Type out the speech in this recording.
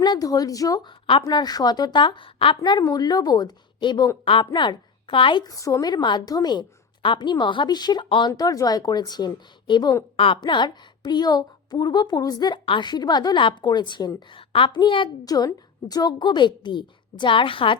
আপনার ধৈর্য, আপনার সততা, আপনার মূল্যবোধ এবং আপনার কায়িক শ্রমের মাধ্যমে আপনি মহাবিশ্বের অন্তর জয় করেছেন এবং আপনার প্রিয় পূর্বপুরুষদের আশীর্বাদও লাভ করেছেন। আপনি একজন যোগ্য ব্যক্তি যার হাত।